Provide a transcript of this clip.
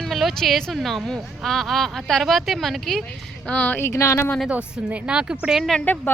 జన్మలో చేసున్నాము. ఆ తర్వాతే మనకి ఈ జ్ఞానం అనేది వస్తుంది. నాకు ఇప్పుడు ఏంటంటే.